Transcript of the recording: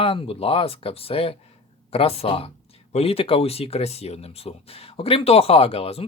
Будь ласка, все краса. Політика в усій красі, одним словом. Окрім того, Хагалаз. Ну,